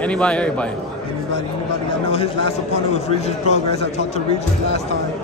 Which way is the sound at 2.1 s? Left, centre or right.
Centre.